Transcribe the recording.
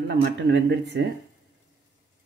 நல்லா மட்டன் வெந்துருச்சு.